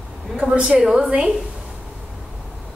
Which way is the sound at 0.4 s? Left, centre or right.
Right.